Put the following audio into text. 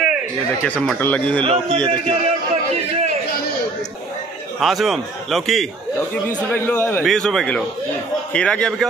ये देखिए सब मटर लगी हुई, लौकी है देखिए। हाँ शिवम, लौकी? लौकी 20 रुपए किलो है भाई। 20 रुपए किलो। खीरा क्या बिका?